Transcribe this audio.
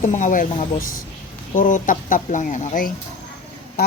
Itong mga wire mga boss. Puro tap-tap lang yan, okay?